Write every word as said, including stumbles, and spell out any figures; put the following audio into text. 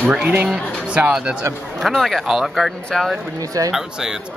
We're eating salad that's kind of like an Olive Garden salad, wouldn't you say? I would say it's